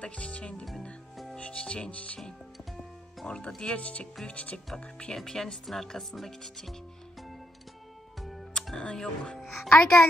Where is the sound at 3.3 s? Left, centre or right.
Centre.